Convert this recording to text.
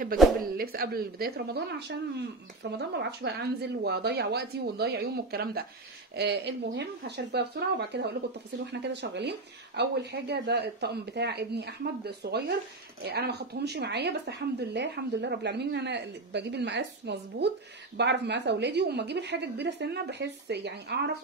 أجيب اللبس قبل بداية رمضان عشان في رمضان ما بعرفش بقى انزل واضيع وقتي واضيع يوم والكلام ده. المهم هشارك بقى بسرعة وبعد كده هقول لكم التفاصيل وإحنا كده شغالين. أول حاجة ده الطقم بتاع ابني أحمد الصغير، أنا ما خدتهمش معايا، بس الحمد لله الحمد لله رب العالمين ان أنا بجيب المقاس مظبوط، بعرف مقاس اولادي، وما أجيب الحاجة كبيرة سنة بحس يعني اعرف.